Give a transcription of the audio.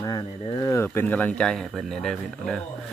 ມາແດ່ເດີ ເປັນກຳລັງໃຈໃຫ້ເພິ່ນແດ່ເດີພີ່ນ້ອງເດີ.